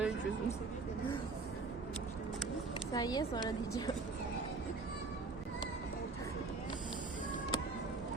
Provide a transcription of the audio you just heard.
Çözüm. Sen ye, sonra diyeceğim.